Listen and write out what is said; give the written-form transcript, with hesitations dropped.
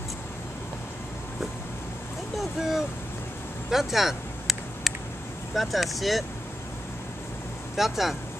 Hello, girl. Valentine. Valentine, sit. Valentine.